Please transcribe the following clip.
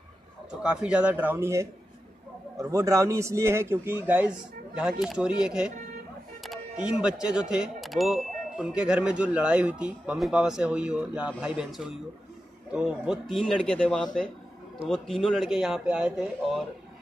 जो काफ़ी ज़्यादा डरावनी है। और वो डरावनी इसलिए है क्योंकि गाइज़ यहाँ की स्टोरी एक है, तीन बच्चे जो थे वो उनके घर में जो लड़ाई हुई थी, मम्मी पापा से हुई हो या भाई बहन से हुई हो, तो वो तीन लड़के थे वहाँ पे, तो वो तीनों लड़के यहाँ पे आए थे और।